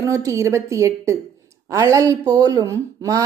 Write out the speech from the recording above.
228. அழல் போலும்.